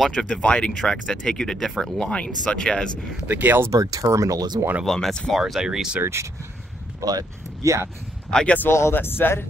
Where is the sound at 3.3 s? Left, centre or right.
Right.